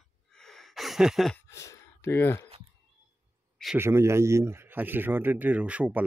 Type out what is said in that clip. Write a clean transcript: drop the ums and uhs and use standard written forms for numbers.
这个是什么原因？还是说这种树本？